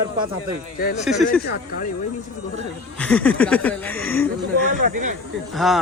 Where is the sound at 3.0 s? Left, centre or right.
Centre.